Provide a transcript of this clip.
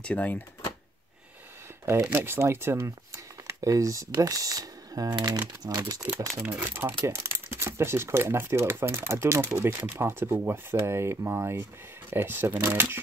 Next item is this. I'll just take this one out of the packet. This is quite a nifty little thing. I don't know if it will be compatible with my S7 Edge.